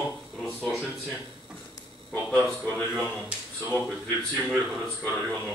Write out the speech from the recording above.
Розсошенці Полтавського району, село Петрівці Миргородського району.